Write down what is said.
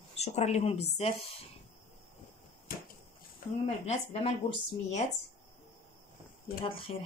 شكرا لهم بزاف. المهم البنات بلا ما نقول السميات ديال هذا الخير.